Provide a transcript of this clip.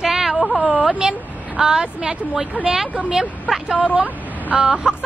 ចាអូហូមានសម្រាប់ជាមួយឃ្លាំងគឺមានប្រាក់ចូលរួម